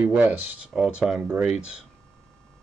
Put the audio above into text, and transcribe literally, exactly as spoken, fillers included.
West, all-time greats.